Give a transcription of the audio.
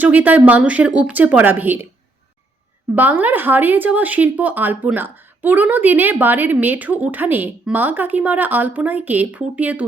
প্রতিযোগিতায় মানুষের উপচে পড়া ভিড়। বাংলার হারিয়ে যাওয়া শিল্প আলপনা। পুরনো দিনে বাড়ির মেঠো উঠানে মা কাকিমারা আলপনাইকে ফুটিয়ে।